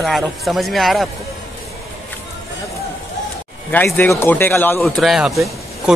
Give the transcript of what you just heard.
बना रहा हूँ, समझ में आ रहा है आपको? गाइस देखो कोटे का लॉल उतरा है यहाँ पे।